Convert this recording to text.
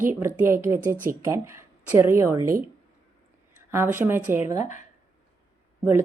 വൃത്തിയാക്കി വെച്ച ചിക്കൻ, ചെറിയ ഉള്ളി, ആവശ്യമായ ചേരുവ.